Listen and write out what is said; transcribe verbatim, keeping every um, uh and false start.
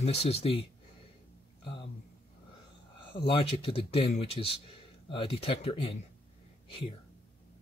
And this is the um, logic to the D I N, which is uh, detector in here.